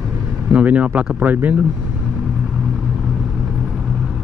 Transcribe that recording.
Não vi nenhuma placa proibindo.